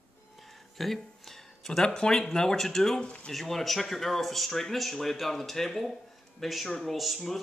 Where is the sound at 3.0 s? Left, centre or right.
Left.